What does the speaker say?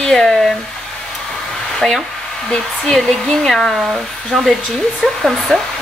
Voyons, des petits leggings en genre de jeans, comme ça.